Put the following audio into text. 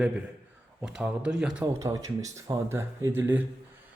Bir otaqdır. Yataq otağı kimi istifadə edilir.